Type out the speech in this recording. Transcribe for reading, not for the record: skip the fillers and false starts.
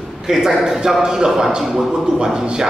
可以在比较低的环境温度环境下。